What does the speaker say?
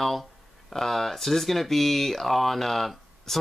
So this is going to be on some